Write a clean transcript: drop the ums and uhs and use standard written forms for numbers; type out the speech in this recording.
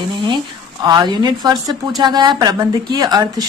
हैं। और unit first से पूछा गया प्रबंधकीय।